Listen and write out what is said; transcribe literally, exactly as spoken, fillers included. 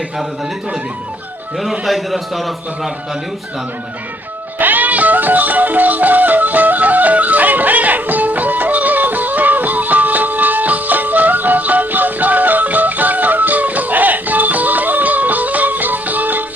ಕಾರ್ಯದಲ್ಲಿ ತೊಡಗಿದ್ರು. ನೀವು ನೋಡ್ತಾ ಇದ್ದೀರಾ star of Karnataka news. ನಾನು ಮಹೇಂದ್ರ.